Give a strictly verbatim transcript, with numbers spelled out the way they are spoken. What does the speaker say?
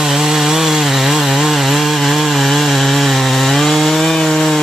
(no speech)